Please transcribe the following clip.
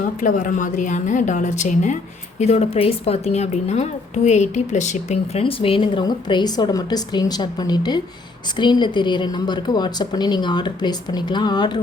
லாக்கில் வர மாதிரியான dollar chain. இதோட ப்ரைஸ் பார்த்தீங்க அப்படின்னா 280 plus shipping friends. வேணுங்கிறவங்க ப்ரைஸோட மட்டும் ஸ்க்ரீன்ஷாட் பண்ணிவிட்டு ஸ்க்ரீனில் தெரியிற நம்பருக்கு வாட்ஸ்அப் பண்ணி நீங்கள் ஆர்டர் ப்ளேஸ் பண்ணிக்கலாம். ஆர்டர்.